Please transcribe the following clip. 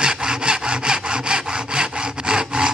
(no speech)